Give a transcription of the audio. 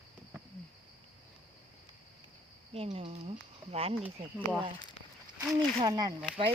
นี่หนึ่งหวานดีเสร็จตัว มันมีเท่านั้นบ่ไป